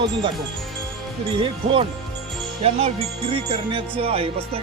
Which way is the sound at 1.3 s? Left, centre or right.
Centre.